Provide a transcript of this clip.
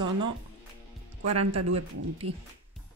Sono 42 punti.